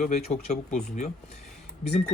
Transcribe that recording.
Ve çok çabuk bozuluyor. Bizim